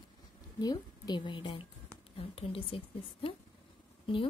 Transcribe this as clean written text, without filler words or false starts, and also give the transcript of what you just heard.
New dividend. Now 26 is the new.